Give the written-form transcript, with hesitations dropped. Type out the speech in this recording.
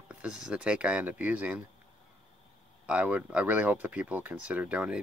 If this is the take I end up using, I really hope that people consider donating.